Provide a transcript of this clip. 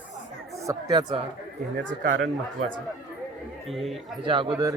सप्त्याचा घेण्याचं कारण महत्त्वाचं की ह्याच्या अगोदर.